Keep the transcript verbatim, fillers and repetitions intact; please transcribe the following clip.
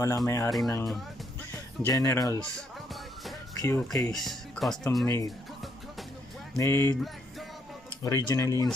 Wala may-ari ng Generals Q case, custom made. Made originally in